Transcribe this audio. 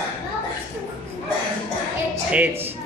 H.